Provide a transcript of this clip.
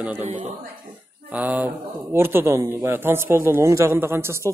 Адам батат. А ортодон, баягы танцполдон оң жагында канча стол?